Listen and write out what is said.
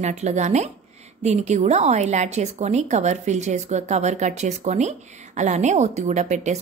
నట్లుగానే దీనికి కూడా oil add చేసుకొని కవర్ ఫిల్ చేసుకో, కవర్ కట్ చేసుకొని అలానే ఒత్తి కూడా పెట్టేసుకో.